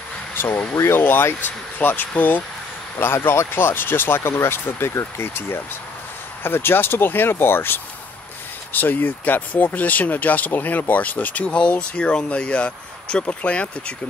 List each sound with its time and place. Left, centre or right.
0.3 s speech: left
3.0 s speech: left
11.4 s speech: left